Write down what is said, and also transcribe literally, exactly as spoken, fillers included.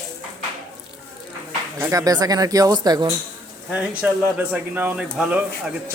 কাকা, বেচা কেনার কি অবস্থা এখন? হ্যাঁ, ইনশাল্লাহ বেচা কিনা অনেক ভালো আগের।